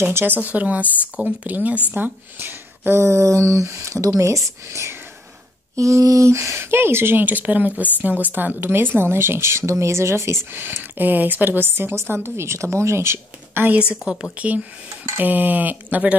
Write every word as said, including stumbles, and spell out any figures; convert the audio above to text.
Gente, essas foram as comprinhas, tá? Um, do mês. E, e é isso, gente. Eu espero muito que vocês tenham gostado. Do mês não, né, gente? Do mês eu já fiz. É, espero que vocês tenham gostado do vídeo, tá bom, gente? Ah, e esse copo aqui, é, na verdade,